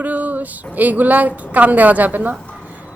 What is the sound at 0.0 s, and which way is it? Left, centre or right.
Speech, right.